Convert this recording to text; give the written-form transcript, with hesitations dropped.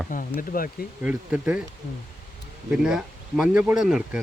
എന്നിട്ട് ബാക്കി എടുത്തിട്ട് പിന്നെ മഞ്ഞപ്പൊടി ഒന്നും എടുക്കരുത്.